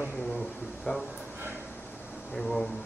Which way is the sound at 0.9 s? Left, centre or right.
Left.